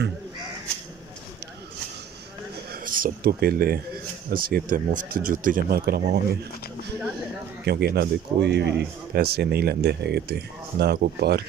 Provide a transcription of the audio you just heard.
سب توں پہلے اسیں ایتھے مفت جتے جمع کرواواں گے، کیونکہ ایہناں دے کوئی وی پیسے نہیں لیندے ہیگے تے نہ کوئی پارکنگ۔